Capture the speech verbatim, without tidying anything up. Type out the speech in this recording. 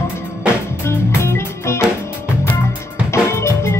(no speech)